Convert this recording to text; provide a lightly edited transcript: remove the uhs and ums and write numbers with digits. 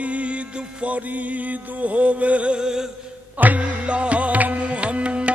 फरीद होवे अल्लाह।